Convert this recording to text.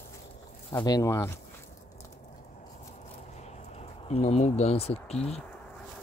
Tá vendo uma mudança aqui.